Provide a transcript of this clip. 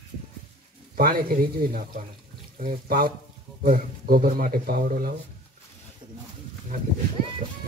પાણીથી રીઝવી નાખવાનું. હવે ગોબર માટે પાવડો લાવો, નાખી દેજો.